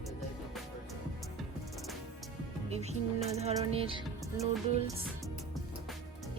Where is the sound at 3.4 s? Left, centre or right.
Centre.